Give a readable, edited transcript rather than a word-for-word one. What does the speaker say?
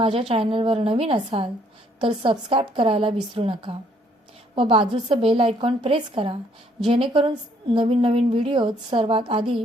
माझ्या चॅनलवर नवीन असाल तर सबस्क्राईब करायला विसरू नका व बाजूचं bell icon press करा, जेणेकरून नवीन नवीन व्हिडिओ सर्वात आधी.